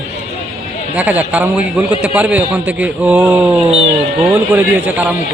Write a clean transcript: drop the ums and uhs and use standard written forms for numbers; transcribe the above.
দেখা যাক কারামুখো কি গোল করতে পারবে ওখান থেকে। ও গোল করে দিয়েছে কারামুখো।